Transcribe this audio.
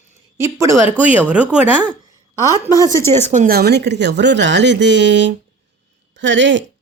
ఇప్పుడు వరకు ఎవరూ కూడా ఆత్మహత్య చేసుకుందామని ఇక్కడికి ఎవరూ రాలేదే. సరే.